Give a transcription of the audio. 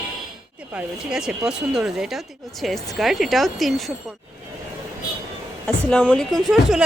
নিতে পারবে, ঠিক আছে, পছন্দ অনুযায়ী। এটাও হচ্ছে স্কার্ট, এটাও 300। আসসালামু আলাইকুম স্যার, চলে।